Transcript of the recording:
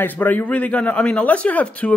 But are you really gonna, I mean, unless you have two